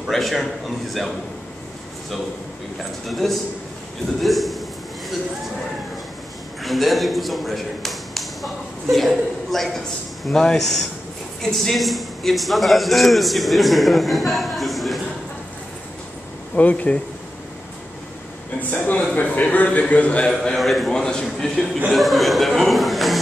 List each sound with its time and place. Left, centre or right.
0.1 s a man's voice: centre
2.8 s a man's voice: centre
6.6 s a man's voice: centre
16.5 s a man's voice: left
18.6 s a man's voice: left
20.5 s a man's voice: centre
20.9 s speech: centre
21.9 s speech: centre